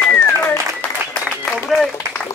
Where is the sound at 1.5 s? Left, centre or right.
Centre.